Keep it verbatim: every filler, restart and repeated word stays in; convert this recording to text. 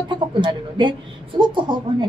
高くなるので、すごく頬骨。